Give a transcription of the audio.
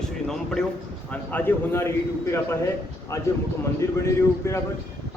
નામ પડ્યો. અને આજે હોનારી ઈટ ઉપેરા પર હે, આજે મોટું મંદિર બની રહ્યું ઉપેરા પર.